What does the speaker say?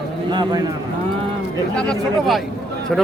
না ভাই, না। ছোট ভাই। ছোট।